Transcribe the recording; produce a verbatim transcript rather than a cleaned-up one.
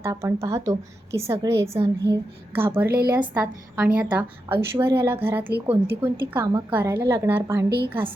आपण पाहतो की सगळेजण हे घाबरलेले असतात आणि आता ऐश्वर्याला घरातली कोणती कोणती कामं करायला लागणार, भांडी घास.